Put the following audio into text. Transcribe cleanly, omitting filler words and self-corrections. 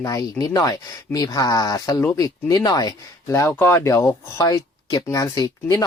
ในอีกนิดหน่อย มีผ่าสลูปอีกนิดหน่อย แล้วก็เดี๋ยวค่อยเก็บงานสีนิดหน่อย